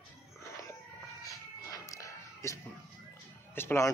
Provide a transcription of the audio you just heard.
इस प्लांट।